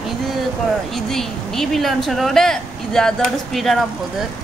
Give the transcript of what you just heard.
இது டிபி லான்ச்சரோட இது அதோட ஸ்பீடாக தான் போகுது.